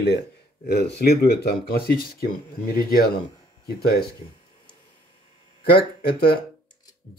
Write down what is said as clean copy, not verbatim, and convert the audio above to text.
Следуя там классическим меридианам китайским. Как это